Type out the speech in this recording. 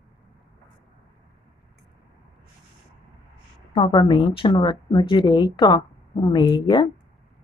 Novamente, no direito, ó, um meia.